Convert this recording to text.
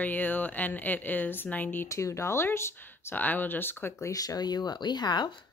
You, and it is $92. So I will just quickly show you what we have.